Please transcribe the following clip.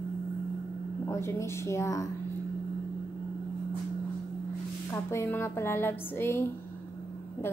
Mao jud ni siya. Kapoy mga palalabs eh.